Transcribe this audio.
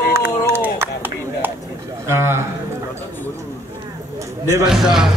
Nebaza.